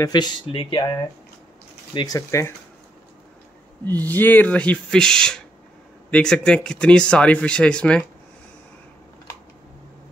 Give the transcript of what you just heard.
Fish लेके आया है, देख सकते हैं। ये रही फिश, देख सकते हैं कितनी सारी फिश है इसमें।